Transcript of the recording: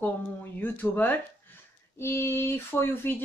Como youtuber e foi o vídeo.